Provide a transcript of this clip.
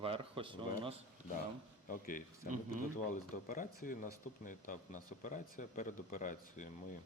Верх ось у нас. Да. Окей, все, ми підготувалися до операції. Наступний етап у нас операція. Перед операцією ми